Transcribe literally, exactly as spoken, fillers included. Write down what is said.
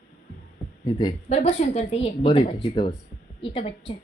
इथे. बरं, बसून करते, ये. इथं बस. बरं, इथे इथं बस. इथं बच्च.